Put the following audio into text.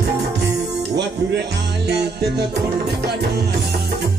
වතුර නාලා තෙත කොණ්ඩ කඩාලා.